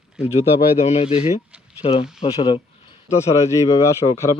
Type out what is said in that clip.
জুতা পায়ে দাও নাই দেখি, সরো সরো। তাছাড়া যে এইভাবে আসো খারাপ।